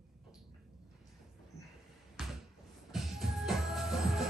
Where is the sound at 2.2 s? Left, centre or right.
Centre.